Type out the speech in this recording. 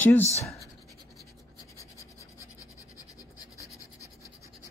Inches.